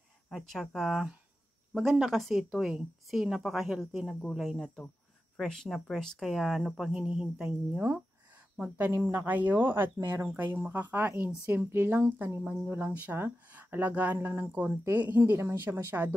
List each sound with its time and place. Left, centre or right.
0.3 s a woman's voice: centre
4.1 s a woman's voice: centre
8.9 s speech: right